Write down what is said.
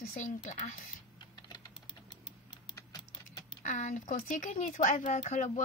The same glass. And of course you can use whatever colour.